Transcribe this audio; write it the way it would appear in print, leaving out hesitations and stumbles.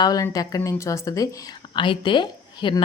కావాలంటే ఎక్కడి నుంచి వస్తుంది? అయితే.